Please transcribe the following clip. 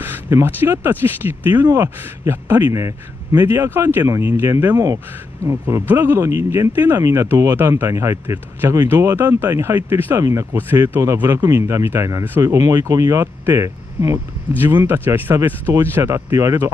で、間違った知識っていうのは、やっぱりね、メディア関係の人間でも、この部落の人間っていうのはみんな同和団体に入っていると。逆に同和団体に入っている人はみんなこう正当な部落民だみたいなね、そういう思い込みがあって、もう自分たちは被差別当事者だって言われると、